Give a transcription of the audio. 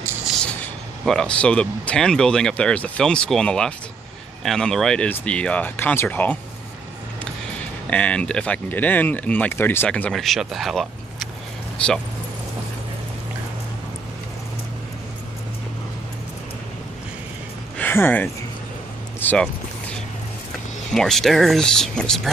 What else? So the tan building up there is the film school on the left, and on the right is the concert hall. And if I can get in, in like 30 seconds, I'm going to shut the hell up. So, all right. So, more stairs. What a surprise.